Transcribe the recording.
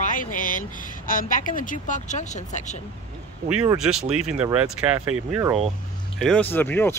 Drive-In, back in the Jukebox Junction section. We were just leaving the Red's Cafe mural, and this is a mural.